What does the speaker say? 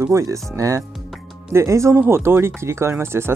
ごいですね。で、映像の方通り切り替わりまして、早